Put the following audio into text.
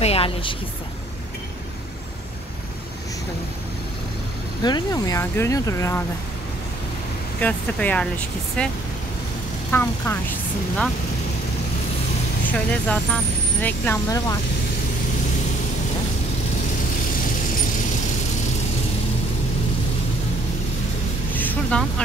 Yerleşkesi. Şöyle. Görünüyor mu ya? Görünüyordur herhalde. Göztepe yerleşkesi tam karşısında. Şöyle zaten reklamları var. Şuradan.